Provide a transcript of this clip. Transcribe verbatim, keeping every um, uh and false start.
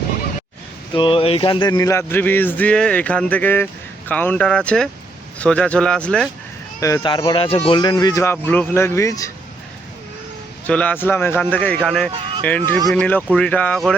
তো এইখান থেকে নীলাদ্রি বিচ দিয়ে এখান থেকে কাউন্টার আছে, সোজা চলে আসলে। তারপরে আছে গোল্ডেন বিচ বা blue flag beach. চলে আসলাম এখান থেকে। এখানে এন্ট্রি ফি নিল কুড়ি টাকা করে।